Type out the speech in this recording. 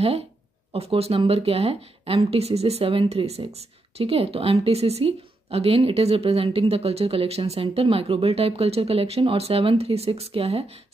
है, of course number क्या है, MTCC 736, ठीक है। तो MTCC again it is representing the culture collection centre, microbial type culture collection, और 736 क्या है,